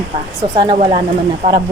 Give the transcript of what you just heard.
Pa. So sana wala naman na para.